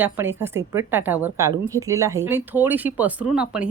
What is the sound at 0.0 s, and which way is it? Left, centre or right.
A woman's voice, centre.